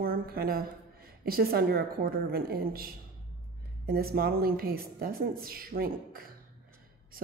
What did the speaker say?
Kind of, it's just under 1/4 of an inch. And this modeling paste doesn't shrink. So